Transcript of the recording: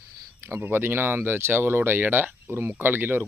அப்போ பார்த்தீங்கன்னா அந்த சேவலோட எடை ஒரு 3/4 கிலோ இருக்கும்.